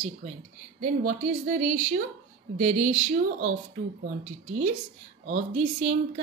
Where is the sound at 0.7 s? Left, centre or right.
Right.